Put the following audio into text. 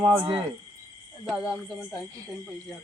આવશે. દાદા, અમે તમને time to time પૈસા.